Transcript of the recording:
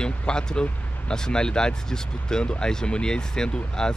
Quatro nacionalidades disputando a hegemonia e sendo as